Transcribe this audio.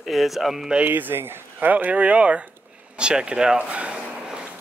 Is amazing. Well, here we are. Check it out.